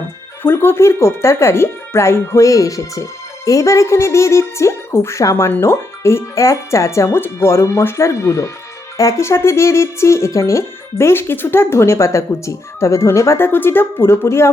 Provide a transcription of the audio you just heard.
ফুলকপির কোপ্তার কারি প্রায় হয়ে এসেছে। এইবার এখানে দিয়ে দিচ্ছি খুব সামান্য এই 1 চা চামচ গরম মশলার গুঁড়ো। একই সাথে দিয়ে দিচ্ছি এখানে বেশ কিছুটা ধনেপাতা কুচি। তবে ধনেপাতা কুচিটা পুরোপুরি